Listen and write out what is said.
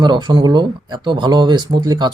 অপশনগুলো এত ভালোভাবে স্মুথলি কাজ।